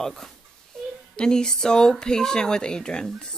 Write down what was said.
And he's so patient with Adrian.